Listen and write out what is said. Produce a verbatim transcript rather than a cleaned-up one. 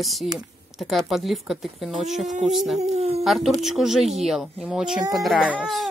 И такая подливка тыквенная очень вкусная. Артурчик уже ел, ему очень понравилось.